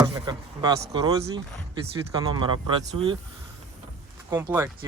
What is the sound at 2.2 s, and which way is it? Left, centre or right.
Speech, centre.